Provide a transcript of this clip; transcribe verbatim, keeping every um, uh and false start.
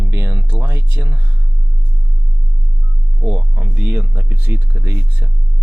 Ambient Lighting. О, амбієнтна підсвітка, дивіться.